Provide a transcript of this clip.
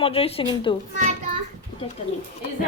মজা হয়েছে কিন্তু। এটা একটা নেই।